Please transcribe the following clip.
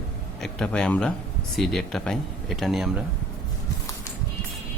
একটা পাই আমরা, সিডি একটা পাই, এটা নিয়ে আমরা।